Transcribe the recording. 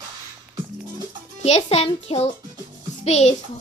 TSM kill space.